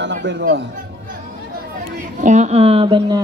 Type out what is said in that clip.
Anak band bawah. Ya, benar.